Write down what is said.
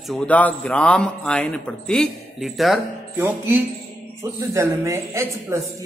14 ग्राम ion प्रति litre, क्योंकि शुद्ध जल में H+ की